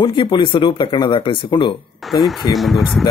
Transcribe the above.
ಮೂಲ್ಕಿ ಪೊಲೀಸರು ಪ್ರಕರಣ ದಾಖಲಿಸಿಕೊಂಡು ತನಿಖೆ ಮುಂದುವರೆಸಿದ್ದಾರೆ.